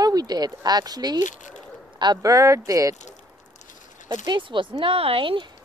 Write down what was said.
We did, actually. A bird did. But this was 9.